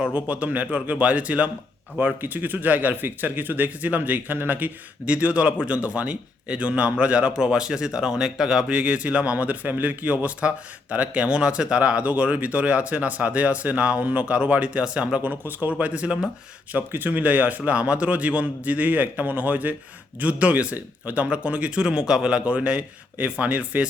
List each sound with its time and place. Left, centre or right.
0.0 s speech: right
16.7 s speech: right